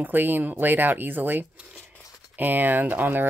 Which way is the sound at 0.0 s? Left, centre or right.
Right.